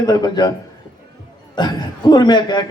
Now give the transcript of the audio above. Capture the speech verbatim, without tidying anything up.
இதை கொஞ்சம் கூர்மையாக கேட்க.